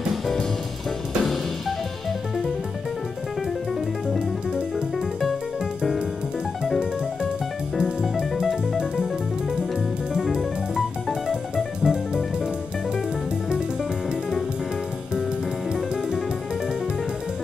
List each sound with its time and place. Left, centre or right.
4.6 s music: right
8.7 s music: centre
11.5 s music: right